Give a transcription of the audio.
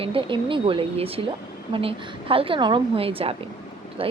চিকেনটা এমনি গলে গিয়েছিলো, মানে হালকা নরম হয়ে যাবে, তাই।